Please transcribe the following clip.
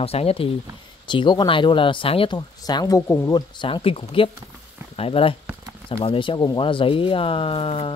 Sáng nhất thì chỉ có con này thôi là sáng nhất thôi, sáng vô cùng luôn, sáng kinh khủng khiếp. Đấy, và đây sản phẩm này sẽ gồm có là giấy.